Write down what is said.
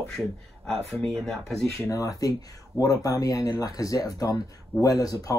Option for me in that position. And I think what Aubameyang and Lacazette have done well as a